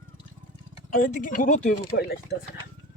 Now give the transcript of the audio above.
আর এদিকে ঘুরো তুই উপায় নাই তাছাড়া।